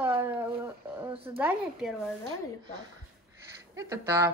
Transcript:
Задание первое, да, или как? Это так.